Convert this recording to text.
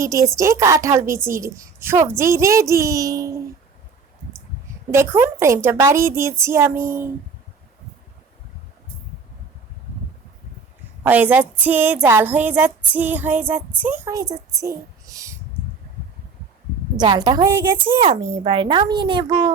Tasty কাঁঠাল বিচির সবজি ready. দেখুন ফ্লেমটা বাড়িয়ে দিয়েছি আমি। হয়ে যাচ্ছে, জাল হয়ে যাচ্ছে, হয়ে যাচ্ছে, হয়ে যাচ্ছে। জালটা হয়ে গেছে, আমি এবার নামিয়ে নেব।